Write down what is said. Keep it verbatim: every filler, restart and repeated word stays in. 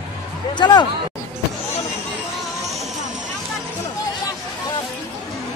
চলো।